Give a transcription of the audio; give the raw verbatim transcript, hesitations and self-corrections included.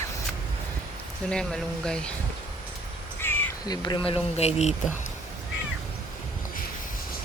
Ito na yung malunggay. Libre malunggay dito.